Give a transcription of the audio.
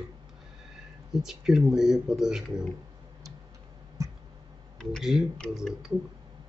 И теперь мы ее подожмем. G, подзатух.